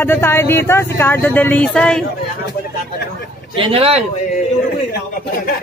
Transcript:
Tayo dito, si Cardo Dalisay. General!